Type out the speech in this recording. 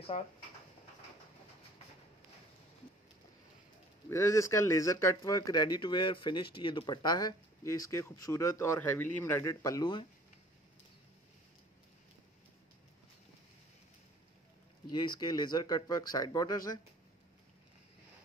साथ। इसका laser cut work ready to wear finished ये दुपट्टा है। ये इसके खूबसूरत और हैवीली एम्ब्रॉयडर्ड पल्लू हैं। ये इसके laser cut work side borders हैं।